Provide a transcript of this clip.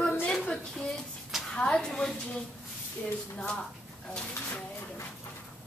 Remember, kids, hydrogen is not a matter.